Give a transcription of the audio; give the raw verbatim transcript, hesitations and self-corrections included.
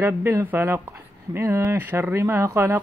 رب الفلق، من شر ما خلق.